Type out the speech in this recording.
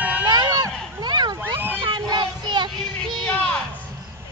Now this time let's see a ski.